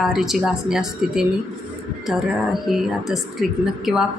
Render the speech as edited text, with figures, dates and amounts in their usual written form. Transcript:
आरीची घासणी असते त्याने. तर ही आता ट्रिक नक्की वापर.